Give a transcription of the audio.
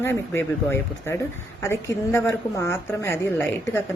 మీకు baby bye పుడతాడు. అదే కింద వరకు మాత్రమే అది లైట్గా.